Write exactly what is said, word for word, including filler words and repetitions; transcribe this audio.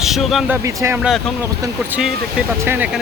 সুগন্ধা বিচে আমরা এখন অবস্থান করছি, দেখতেই পাচ্ছেন এখানে।